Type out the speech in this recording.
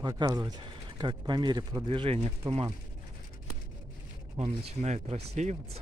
Показывать, как по мере продвижения в туман он начинает рассеиваться.